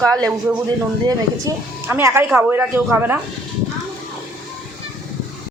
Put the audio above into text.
লেবু ফেবু দিয়ে নুন দিয়ে মেখেছি। আমি একাই খাবো, এরা কেউ খাবে না।